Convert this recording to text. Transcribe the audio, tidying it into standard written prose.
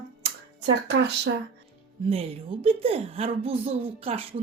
Ця каша. Не любите гарбузову кашу?